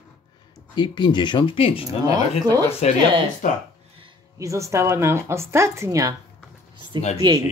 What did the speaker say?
I 55. No na razie taka seria pusta. I została nam ostatnia z tych pięciu.